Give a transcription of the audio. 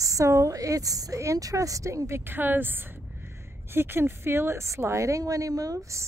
So it's interesting because he can feel it sliding when he moves.